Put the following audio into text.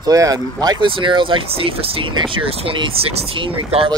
So yeah, likely scenarios I can see for Steam next year is 2016, regardless.